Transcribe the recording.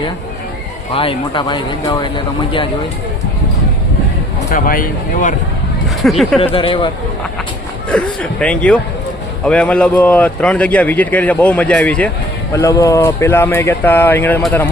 ભાઈ, મોટા ભાઈ ભેગા હોય એટલે તો મજા જ હોય. મોટા ભાઈ ever, big brother ever. Thank you. હવે મતલબ ત્રણ જગ્યા વિઝિટ કરી છે, બહુ મજા આવી છે. મતલબ પહેલાં અમે ગયા હતા હિંગળાજ માતાના.